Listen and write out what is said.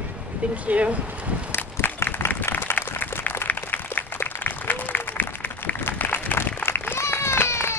Thank you.